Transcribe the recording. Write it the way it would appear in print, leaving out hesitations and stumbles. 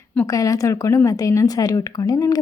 ಮುಖ ಎಲ್ಲ ತೊಳ್ಕೊಂಡು ಮತ್ತೆ ಇನ್ನೊಂದು ಸ್ಯಾರಿ ಉಟ್ಕೊಂಡೆ. ನನಗೆ.